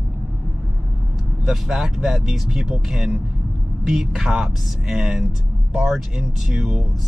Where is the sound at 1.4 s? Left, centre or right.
Centre.